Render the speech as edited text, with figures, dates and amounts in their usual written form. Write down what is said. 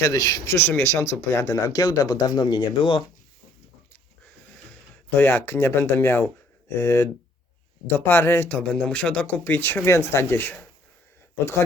Kiedyś w przyszłym miesiącu pojadę na giełdę, bo dawno mnie nie było. To jak nie będę miał do pary, to będę musiał dokupić, więc tak gdzieś podchodzi.